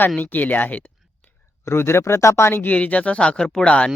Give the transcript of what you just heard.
केले आहेत. रुद्रप्रताप आणि गिरिजाचा साखरपुडा.